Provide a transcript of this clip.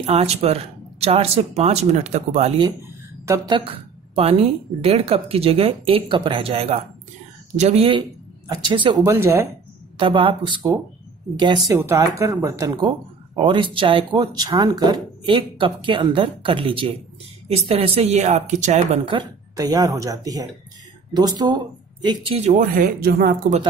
आंच पर 4 से 5 मिनट तक उबालिए। तब तक पानी 1.5 कप की जगह 1 कप रह जाएगा। जब ये अच्छे से उबल जाए तब आप उसको गैस से उतार कर बर्तन को और इस चाय को छान कर 1 कप के अंदर कर लीजिए। इस तरह से ये आपकी चाय बनकर तैयार हो जाती है। दोस्तों, एक चीज़ और है जो मैं आपको बता।